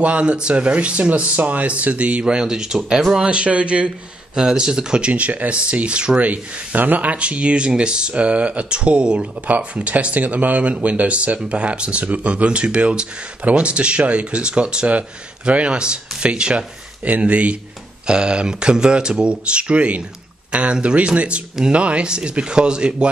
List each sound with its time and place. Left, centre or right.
0.0 s speech: right; by 3.3 s centre
3.3 s speech: right